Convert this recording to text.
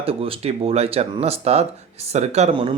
गोष्टी बोलायच्या नसतात. सरकार म्हणून.